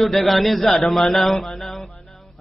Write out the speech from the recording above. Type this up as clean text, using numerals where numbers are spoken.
Sampayuttakānañca dhammānaṃ